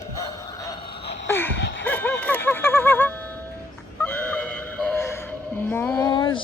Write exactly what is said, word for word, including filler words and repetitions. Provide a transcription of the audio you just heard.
Mange.